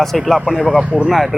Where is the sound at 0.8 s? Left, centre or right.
Right.